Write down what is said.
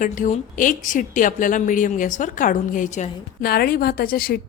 ठेवून एक शिट्टी आपल्याला मीडियम गॅसवर काढून घ्यायची आहे. नारळी भाताच्या शिट्टी.